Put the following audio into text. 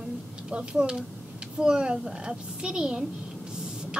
Well, four of obsidian.